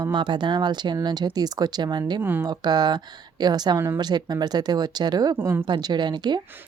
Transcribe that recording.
మా పెదనాన్న వాళ్ళ చేను నుంచి తీసుకొచ్చామండి. ఒక 7 మెంబర్స్ 8 మెంబర్స్ అయితే వచ్చారు పనిచేయడానికి.